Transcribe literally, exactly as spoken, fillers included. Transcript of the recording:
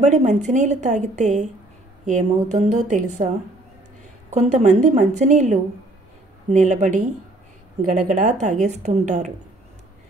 నిలబడి మంచినీళ్ళు తాగితే ఏమవుతుందో తెలుసా? కొంతమంది మంచినీళ్ళు నిలబడి గడగడా తాగేస్తుంటారు.